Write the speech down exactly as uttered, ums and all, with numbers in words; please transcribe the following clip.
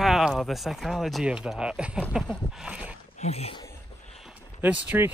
Wow, the psychology of that. Okay. This tree